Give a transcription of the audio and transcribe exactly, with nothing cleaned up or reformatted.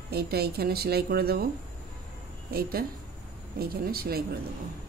এইটা এইখানে সেলাই করে দেবো, এইটা এইখানে সেলাই করে দেবো।